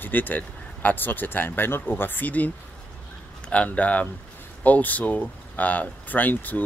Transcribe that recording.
At such a time by not overfeeding and also trying to